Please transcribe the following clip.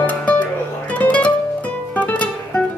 (no speech)